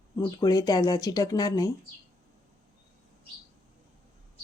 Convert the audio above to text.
मुटकुळे त्याला चिटकणार नाही.